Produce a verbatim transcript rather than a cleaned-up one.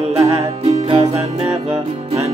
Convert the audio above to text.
Light, because I never, I